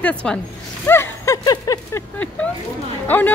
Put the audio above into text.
This one. Oh no.